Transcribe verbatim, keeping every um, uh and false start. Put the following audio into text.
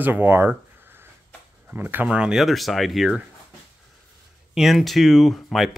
Reservoir. I'm gonna come around the other side here into my